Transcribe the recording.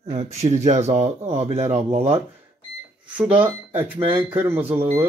Pişireceğiz abiler, ablalar. Şu da ekmeğin kırmızılığı.